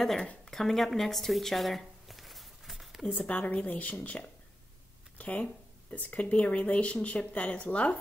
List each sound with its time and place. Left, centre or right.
0.0 s a woman's voice: centre
0.5 s a sound: centre
3.1 s speech: left